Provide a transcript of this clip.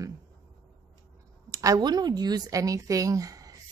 I wouldn't use anything.